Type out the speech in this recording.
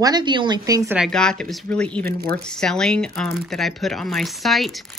One of the only things that I got that was really even worth selling that I put on my site.